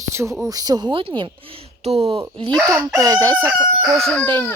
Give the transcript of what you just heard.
Сьогодні, то літом прийдеться кожен день.